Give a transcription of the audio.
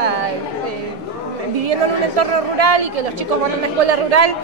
Viviendo en un entorno rural y que los chicos van a una escuela rural.